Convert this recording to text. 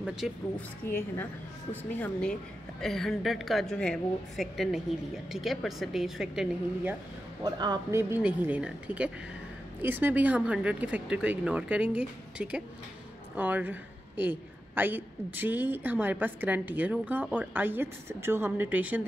बच्चे प्रूफ्स किए हैं ना, उसमें हमने 100 का जो है वो फैक्टर नहीं लिया, ठीक है, परसेंटेज फैक्टर नहीं लिया और आपने भी नहीं लेना, ठीक है। इसमें भी हम 100 के फैक्टर को इग्नोर करेंगे, ठीक है। और ए आई जी हमारे पास करंट ईयर होगा और IH जो हम नोटेशन।